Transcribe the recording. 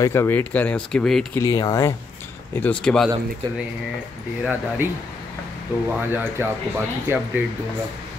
का वेट कर रहे हैं, उसके वेट के लिए यहाँ आए, नहीं तो उसके बाद हम निकल रहे हैं डेरादारी, तो वहाँ जाके आपको बाकी के अपडेट दूंगा।